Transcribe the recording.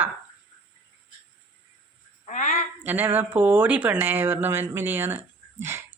എന്നെ പോടി പെണ്ണേ പറഞ്ഞു മിനിയാന്ന്.